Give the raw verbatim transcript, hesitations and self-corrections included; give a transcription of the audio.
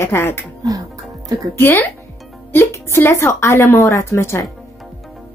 አያውቅም። ግን ልክ ስለ ሰው አለማውራት መቻል።